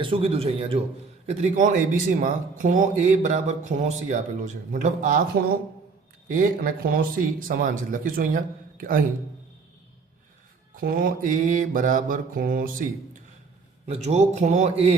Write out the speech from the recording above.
શું કીધું છે અહીંયા? જો કે ત્રિકોણ એબીસીમાં ખૂણો એ બરાબર ખૂણો સી આપેલો છે. મતલબ આ ખૂણો એ અને ખૂણો સી સમાન છે. લખીશું અહીંયા કે અહીં ખૂણો એ બરાબર ખૂણો સી. અને જો ખૂણો એ